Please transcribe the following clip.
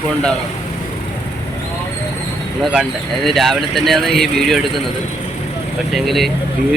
കൊണ്ടാണ് നിങ്ങൾ കണ്ട. അതായത് രാവിലെ തന്നെയാണ് ഈ വീഡിയോ എടുക്കുന്നത്. പക്ഷേങ്കിൽ.